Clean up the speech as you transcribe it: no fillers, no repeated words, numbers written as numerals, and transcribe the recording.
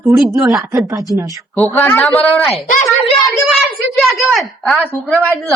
થોડી જ નો હાથ જ ભાજી નાખ્યો. છોકરા ના મરવરાય. આગેવાન, આગેવાન. આ છોકરા.